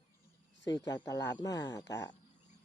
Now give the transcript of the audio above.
ซื้อจากตลาดมากะ